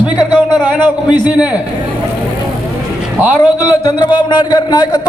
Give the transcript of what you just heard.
స్పీకర్గా ఉన్నారు, ఆయన ఒక బీసీనే. ఆ రోజుల్లో చంద్రబాబు నాయుడు గారి నాయకత్వం.